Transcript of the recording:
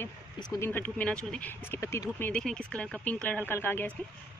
इसको दिन भर धूप में ना छोड़ दें। इसकी पत्ती धूप में देख रहे हैं किस कलर का, पिंक कलर हल्का हल्का आ गया इसमें।